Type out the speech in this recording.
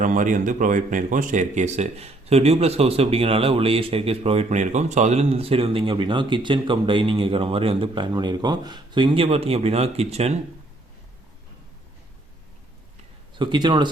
மாதிரி வந்து ப்ரொவைட் பண்ணியிருக்கோம் stair case. So duplex house அப்படிங்கிறனால உள்ளேயே stair case provide பண்ணியிருக்கோம். ஸோ அதுலேருந்து இந்த சைடு வந்தீங்க அப்படின்னா kitchen come dining இருக்கிற மாதிரி வந்து பிளான் பண்ணியிருக்கோம். ஸோ இங்கே பார்த்தீங்க அப்படின்னா கிச்சன். ஸோ கிச்சனோட